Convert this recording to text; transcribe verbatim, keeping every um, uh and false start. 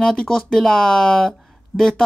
Fanáticos de la de esta.